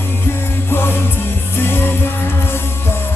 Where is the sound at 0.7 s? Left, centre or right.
Left.